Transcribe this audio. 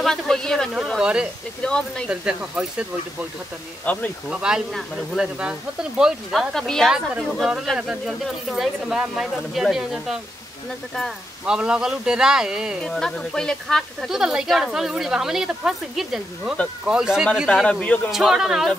बात होइए बा न। करे। लेकिन अब नहीं। तनी देखो हैसे बैठ बैठ तनी। अब नहीं खो। अब आइल माने भुला जेबू। हो तनी बैठ जा। अब का बियाह शादी हो गइल। डर लगता, जल्दी जल्दी जाए के ना बा, माई बाप जी आ जाता। न त का। अब लगल डेराए। कितना तू पहले खा के तू तो लइका वाला सब उड़ जाबा, हमनी के तो फंस के गिर जल्दी हो। माने कैसे गिर जेबू? तारा बियो के छोड़ा ना। और।